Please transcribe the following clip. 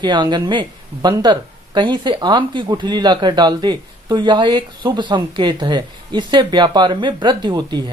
के आंगन में बंदर कहीं से आम की गुठली लाकर डाल दे तो यह एक शुभ संकेत है, इससे व्यापार में वृद्धि होती है।